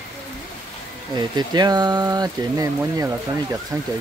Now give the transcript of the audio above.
Tiag tiag ces nej muab nyiaj los rau nej cov txheeb cov.